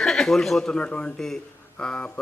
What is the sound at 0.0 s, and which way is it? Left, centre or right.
Speech, centre.